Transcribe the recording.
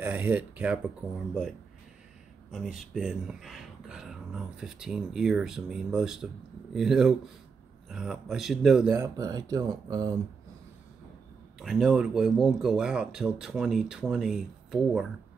I hit Capricorn, but I mean, it's been, God, I don't know, 15 years. I mean, most of, you know, I should know that, but I don't. I know it won't go out till 2024.